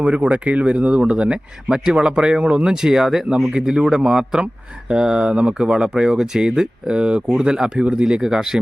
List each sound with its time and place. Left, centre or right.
0.0 s speech: right